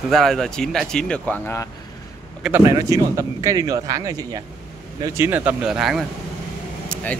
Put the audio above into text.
Thực ra là giờ chín đã chín được khoảng cái tầm này nó chín khoảng tầm cách đây nửa tháng rồi chị nhỉ. Nếu chín là tầm nửa tháng rồi. Đấy.